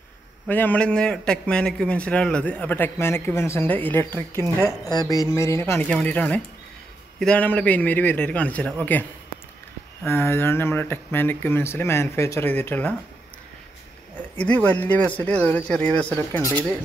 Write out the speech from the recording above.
അപ്പോൾ നമ്മളിന്ന് ടെക്മാൻ എക്യുപ്മെൻസിലാണ് ഉള്ളത്. അപ്പോൾ ടെക്മാൻ എക്യുപ്മെൻസിന്റെ ഇലക്ട്രിക്കിന്റെ ബെയിൻമേരീനെ കാണിക്കാൻ വേണ്ടിയിട്ടാണ്. ഇതാണ് നമ്മൾ ബെയിൻമേരി വരുന്നത്, കാണിച്ചു തരാം. ഓക്കെ, ഇതാണ് നമ്മൾ ടെക്മാൻ എക്യുപ്മെൻസിൽ മാനുഫാക്ചർ ചെയ്തിട്ടുള്ള. ഇത് വലിയ വെസൽ, അതുപോലെ ചെറിയ വെസലൊക്കെ ഉണ്ട്. ഇത്.